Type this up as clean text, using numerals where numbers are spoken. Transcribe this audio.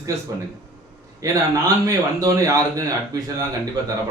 Discuss பண்ணுங்கள். ஏன்னா நானுமே வந்தோன்னே யாருக்கும் அட்மிஷன்லாம் கண்டிப்பாக தரப்பட.